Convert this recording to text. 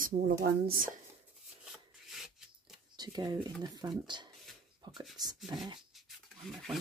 Smaller ones to go in the front pockets there. One